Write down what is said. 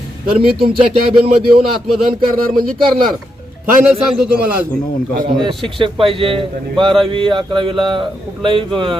तर मी तुमच्या कॅबिनमध्ये येऊन आत्मदहन करणार म्हणजे करणार. फायनल सांगतो तुम्हाला आज मी. ते शिक्षक पाहिजे 12वी 11वीला कुठलाही.